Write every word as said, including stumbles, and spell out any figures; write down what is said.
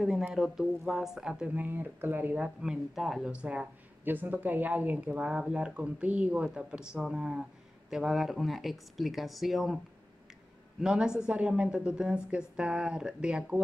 Dinero tú vas a tener claridad mental. O sea, yo siento que hay alguien que va a hablar contigo, esta persona te va a dar una explicación. No necesariamente tú tienes que estar de acuerdo.